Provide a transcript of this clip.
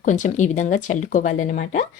కొంచెం ఈ విధంగా చల్లుకోవాలన్నమాట.